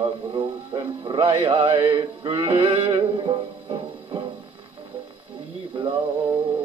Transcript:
Großen Freiheit Glück, die blau.